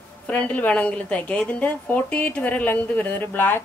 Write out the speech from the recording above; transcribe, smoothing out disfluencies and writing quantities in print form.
ഫ്രണ്ടിൽ വേണമെങ്കിൽ തയ്ക്കാം. ഇതിന്റെ 48 വരെ ലെങ്ത് വരുന്ന ഒരു ബ്ലാക്ക്.